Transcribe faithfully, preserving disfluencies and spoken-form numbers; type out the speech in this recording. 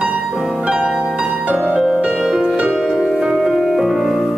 (no speech)